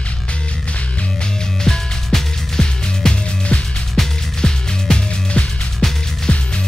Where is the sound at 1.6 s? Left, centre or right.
Centre.